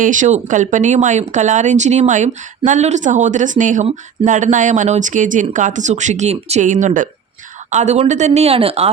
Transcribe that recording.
ശേഷവും കൽപ്പനയുമായും കലാരഞ്ജിനിയുമായും നല്ലൊരു സഹോദര സ്നേഹം നടനായ മനോജ് കെ ജയൻ കാത്തുസൂക്ഷിക്കുകയും ചെയ്യുന്നുണ്ട്. അതുകൊണ്ട് തന്നെയാണ് ആ